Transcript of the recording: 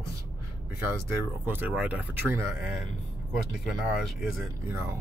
Because they, of course, they ride that for Trina, and of course Nicki Minaj isn't, you know,